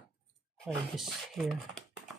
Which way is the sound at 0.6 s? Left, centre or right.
Centre.